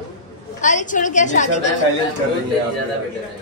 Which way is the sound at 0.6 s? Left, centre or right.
Left.